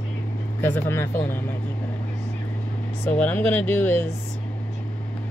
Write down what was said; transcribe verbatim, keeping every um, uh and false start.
'Cause if I'm not feeling it, I'm not keeping it. So what I'm gonna do is